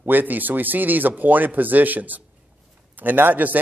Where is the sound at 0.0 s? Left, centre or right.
Right.